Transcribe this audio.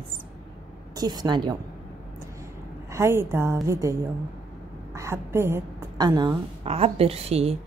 كيفنا اليوم؟ هيدا فيديو حبيت أنا أعبر فيه.